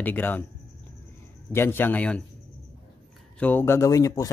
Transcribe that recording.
Ground. Diyan siya ngayon. So gagawin nyo po sa